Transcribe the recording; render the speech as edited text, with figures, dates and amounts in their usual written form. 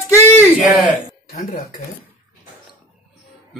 की जय। ठंड रख।